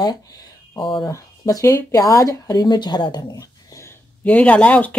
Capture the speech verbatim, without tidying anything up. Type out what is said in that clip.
है। और बस यही प्याज, हरी मिर्च, हरा धनिया यही डाला है। उसके।